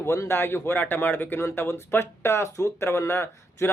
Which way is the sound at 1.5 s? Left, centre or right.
Left.